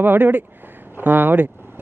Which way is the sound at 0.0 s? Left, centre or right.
Right.